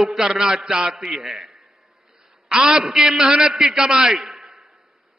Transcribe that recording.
करना चाहती है। आपकी मेहनत की कमाई।